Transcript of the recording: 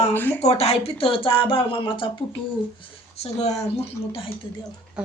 मुखवटा आहे पितळचा, बाळूमामाचा पुटू, सगळं मोठमोठं आहे तर देव.